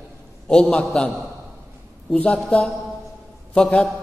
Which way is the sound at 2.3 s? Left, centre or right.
Centre.